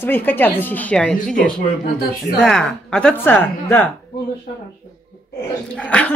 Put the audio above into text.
Своих котят защищает, видишь? Свое будущее. Да, от отца, да. Он ошарашен.